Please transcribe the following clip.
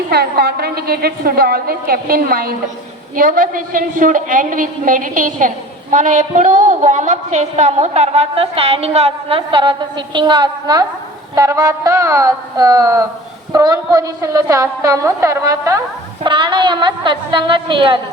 And contraindicated should always kept in mind. Yoga session should end with meditation. మనం ఎప్పుడు warm up చేస్తాము, తర్వాత standing asanas, తర్వాత sitting asanas, తర్వాత ప్రోన్ పొజిషన్లో చేస్తాము, తర్వాత ప్రాణాయామాస్ ఖచ్చితంగా చేయాలి.